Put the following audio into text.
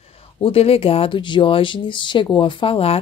O delegado Diógenes chegou a falar.